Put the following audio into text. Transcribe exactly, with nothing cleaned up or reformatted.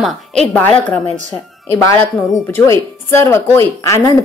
એક બાળક રમે છે. એ બાળકનું રૂપ જોઈ સર્વ કોઈ આનંદ.